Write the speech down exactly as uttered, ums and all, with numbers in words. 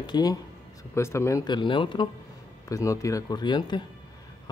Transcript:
Aquí supuestamente el neutro pues no tira corriente.